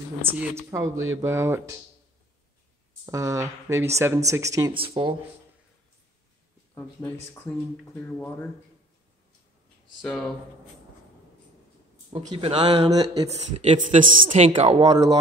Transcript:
You can see it's probably about maybe 7/16 full of nice, clean, clear water. So we'll keep an eye on it. If this tank got waterlogged,